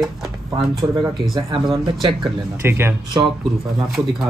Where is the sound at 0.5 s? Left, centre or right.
Centre.